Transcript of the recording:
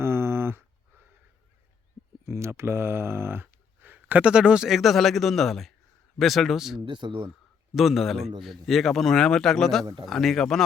आपला खताचा डोस एकदा झाला की दोनदा झाला आहे बेसल डोस? दिसल दोन. दोनदा झाला. दोन डोस झाले. एक आपण उन्हाळ्यामध्ये टाकला होता उन्हाळ्यामध्ये टाकला. आणि एक आपण.